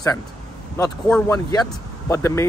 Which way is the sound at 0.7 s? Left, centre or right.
Centre.